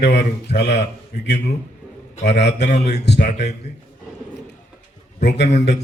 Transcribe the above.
వారు చాలా విజ్ఞులు. వారి ఆధ్వర్యంలో ఇది స్టార్ట్ అయింది. Broken window.